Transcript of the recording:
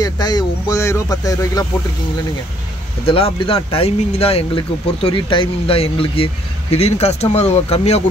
8,000 9,000 ரூபா 10,000 ரூபாய்க்கெல்லாம் போட்டிருக்கீங்களே நீங்கள். இதெல்லாம் அப்படி தான், டைமிங் தான் எங்களுக்கு பொறுத்த வரைக்கும், டைமிங் தான் எங்களுக்கு. திடீர்னு கஸ்டமர் கம்மியாக.